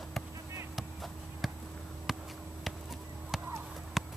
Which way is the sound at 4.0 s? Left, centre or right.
Centre.